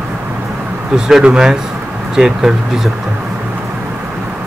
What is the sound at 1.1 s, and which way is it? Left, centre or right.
Speech, centre.